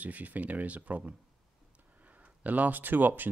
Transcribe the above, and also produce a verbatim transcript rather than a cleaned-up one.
If you think there is a problem. The last two options.